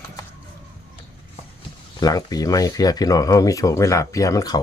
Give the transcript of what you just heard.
หลังปีใหม่เพียพี่น้องเฮามีโชคมีลาภเพียมันเข้า